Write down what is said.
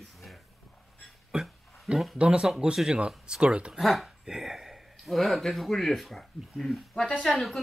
旦那さん、ご主人が作られた。はい。手作りですか。うん。私はぬく。